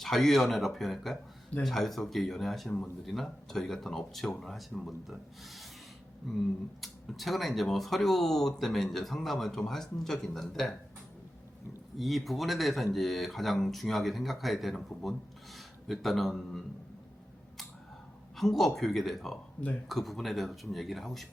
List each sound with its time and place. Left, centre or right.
0.0 s speech: centre
11.9 s a man's voice: centre
18.3 s speech: centre